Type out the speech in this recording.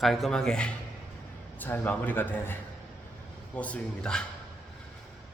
깔끔하게 잘 마무리가 된 모습입니다.